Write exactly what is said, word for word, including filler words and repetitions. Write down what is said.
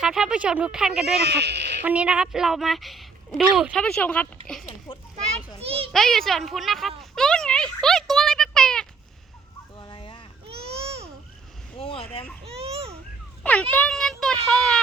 ครับท่านผู้ชมทุกท่านกันด้วยนะครับ วันนี้นะครับเรามาดูท่านผู้ชมครับ สวนพุทธสวนพุทธ เราอยู่สวนพุทธนะครับนู่นไงเฮ้ยตัวอะไรแปลก ตัวอะไรอ่ะ งูเหรอแตม ๆเหมือนตัวเงินตัวทอง